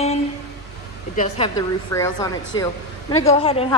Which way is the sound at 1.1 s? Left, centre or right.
Centre.